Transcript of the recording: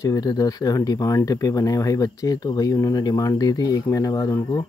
हुए थे 10 डिमांड पे बने भाई बच्चे, तो भाई उन्होंने डिमांड दी थी। एक महीने बाद उनको।